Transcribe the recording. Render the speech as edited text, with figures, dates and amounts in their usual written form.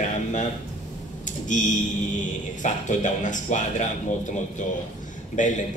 Fatto da una squadra molto molto bella.